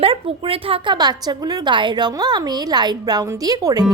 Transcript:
এবার পুকুরে থাকা বাচ্চাগুলোর গায়ের রঙও আমি লাইট ব্রাউন দিয়ে করে।